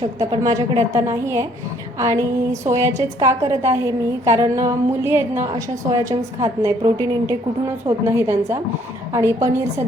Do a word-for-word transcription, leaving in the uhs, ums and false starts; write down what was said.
शकता, पण माझ्याकडे आता नाही आहे. आणि सोयाचेच का करत आहे मी, कारण मुली आहेत ना, अशा सोया चंक्स खात नाही, प्रोटीन इंटेक कुठूनच होत नाही त्यांचा. आणि पनीर.